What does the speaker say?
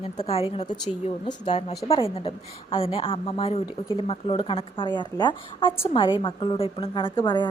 ഇങ്ങനത്തെ കാര്യങ്ങളൊക്കെ ചെയ്യുമെന്ന് സുധാകരൻ മാഷ് പറയുന്നുണ്ട്. അതിന് അമ്മമാർ ഒരിക്കലും മക്കളോട് കണക്ക് പറയാറില്ല, അച്ഛന്മാരെ മക്കളോട് എപ്പോഴും കണക്ക് പറയാറുള്ളൂ.